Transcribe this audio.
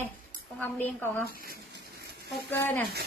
Con ong đen còn không? Ok nè.